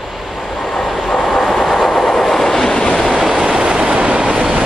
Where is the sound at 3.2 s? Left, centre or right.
Centre.